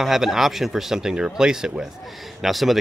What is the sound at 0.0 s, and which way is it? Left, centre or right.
Speech, centre.